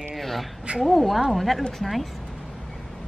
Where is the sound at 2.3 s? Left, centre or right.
Centre.